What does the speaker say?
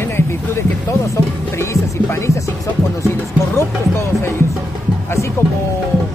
En virtud de que todos son priistas y panistas y son conocidos corruptos todos ellos. Así como